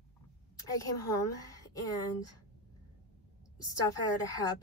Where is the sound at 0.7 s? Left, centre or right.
Centre.